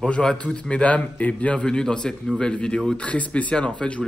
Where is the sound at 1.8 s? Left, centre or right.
Centre.